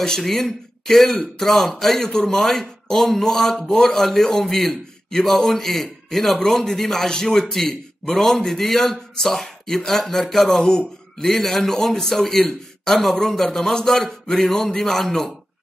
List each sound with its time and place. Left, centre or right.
0.2 s a man's voice: centre
10.6 s a man's voice: centre
11.2 s a man's voice: centre